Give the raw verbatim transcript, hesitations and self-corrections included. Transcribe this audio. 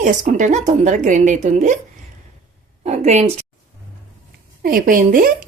వేసుకుంటేనే తొందరగా గ్రైండ్ అవుతుంది. గ్రైండ్ అయిపోయింది.